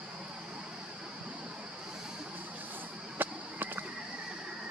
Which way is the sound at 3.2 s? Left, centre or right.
Right.